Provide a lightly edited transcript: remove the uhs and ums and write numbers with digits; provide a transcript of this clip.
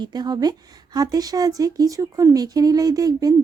নিতে হবে। হাতের সাহায্যে কিছুক্ষণ মেখে নিলেই দেখবেন।